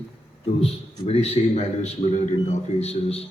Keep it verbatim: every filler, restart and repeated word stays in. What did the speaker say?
Those very same values mirrored in the officers.